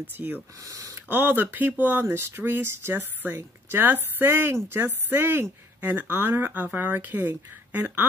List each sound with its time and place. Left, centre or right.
0.0 s a woman's voice: right
0.7 s speech: right
1.0 s a woman's voice: right